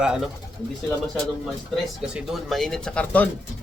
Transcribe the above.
Ano, hindi sila masyadong ma-stress kasi doon mainit sa karton.